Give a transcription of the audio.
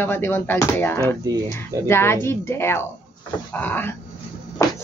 What do you want tag saya? Daddy. Daddy Del. Ah.